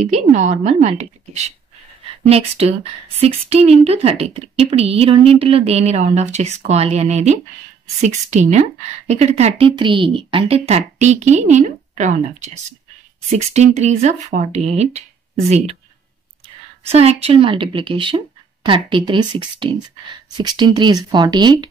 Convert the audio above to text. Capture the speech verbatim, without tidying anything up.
ఇది normal multiplication. Next sixteen into thirty three. ఇప్పుడు ఈ రెండింటిలో దేన్ని రౌండ్ ఆఫ్ చేసుకోవాలి అనేది సిక్స్టీన్, ఇక్కడ థర్టీ త్రీ అంటే థర్టీకి నేను రౌండ్ ఆఫ్ చేస్తాను. Sixteen three is forty eight zero. So actual multiplication thirty three sixteens, sixteen three is forty eight.